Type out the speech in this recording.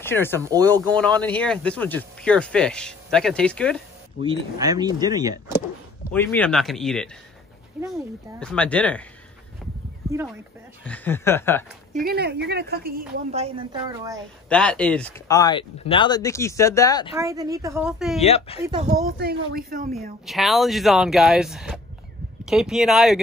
There's some oil going on in here. This one's just pure fish. Is that gonna taste good? We eat it. I haven't eaten dinner yet. What do you mean I'm not gonna eat it? You're not gonna eat that. This is my dinner. You don't like fish. You're gonna cook and eat one bite and then throw it away. That is all right. Now that Nikki said that. All right, then eat the whole thing. Yep. Eat the whole thing while we film you. Challenge is on, guys. KP and I are gonna.